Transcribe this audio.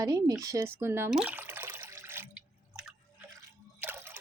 Mix చేసుకుందాము.